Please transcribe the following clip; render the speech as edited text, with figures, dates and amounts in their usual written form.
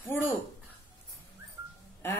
ఇప్పుడు.